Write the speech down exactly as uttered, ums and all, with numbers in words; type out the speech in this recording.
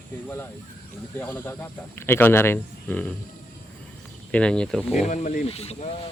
Wala eh. Hindi kaya ako nagagatas. Ikaw na rin. Mm. Tingnan niyo ito po. Hindi naman malimit. Kumbaga,